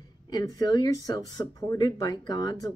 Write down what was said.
and feel yourself supported by God's